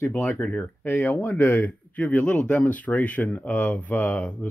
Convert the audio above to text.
Steve Blankard here. Hey, I wanted to give you a little demonstration of the